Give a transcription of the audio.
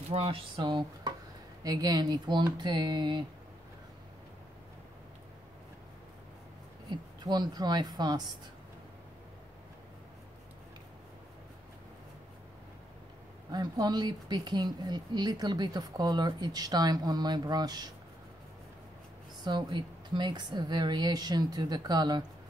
Brush, so again it won't dry fast. I'm only picking a little bit of color each time on my brush, so it makes a variation to the color.